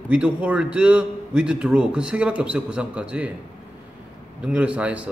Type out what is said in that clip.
Withhold, withdraw. 그 세 개밖에 없어요. 고3까지. 능력에서 다 했어.